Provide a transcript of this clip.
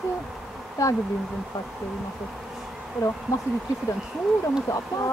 Da geblieben sind fast so, wie machst du das? Oder machst du die Kiste dann zu oder musst du abwarten?